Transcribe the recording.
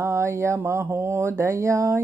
महोदयाय।